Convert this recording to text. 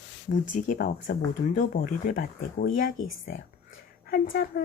무지개 마법사 모둠도 머리를 맞대고 이야기했어요. 한참을.